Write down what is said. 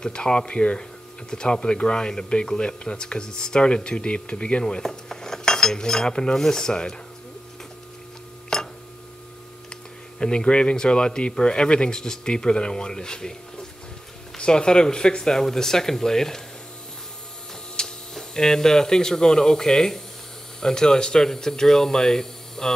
The top here, at the top of the grind, a big lip. That's because it started too deep to begin with. Same thing happened on this side. And the engravings are a lot deeper. Everything's just deeper than I wanted it to be. So I thought I would fix that with the second blade. And things were going okay until I started to drill my